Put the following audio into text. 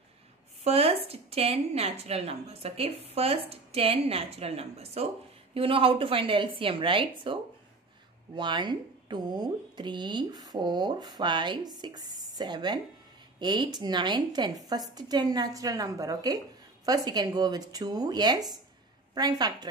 First 10 natural numbers. Okay, first 10 natural numbers. So you know how to find the LCM, right? So 1, 2, 3, 4, 5, 6, 7, 8, 9, 10. First 10 natural number. Okay, first you can go with 2. Yes, prime factor.